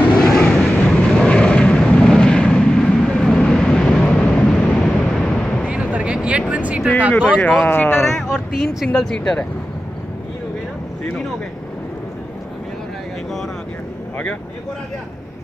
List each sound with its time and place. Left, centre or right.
0.0 s vehicle: centre
5.7 s a sound: right
7.2 s speech: centre
7.6 s speech: left
7.9 s speech: left
8.2 s speech: centre
8.9 s speech: centre